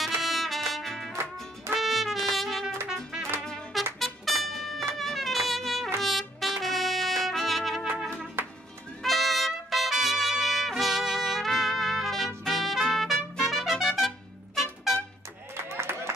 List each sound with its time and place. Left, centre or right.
0.0 s trumpet: centre
4.0 s music: centre
5.9 s trumpet: centre
8.4 s music: right
9.0 s trumpet: centre
15.5 s clapping: right